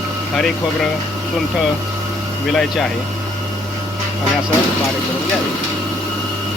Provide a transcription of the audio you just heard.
खारी खोबरं, सुंठ, विलायची आहे आणि असं बारीक करून घ्यावे.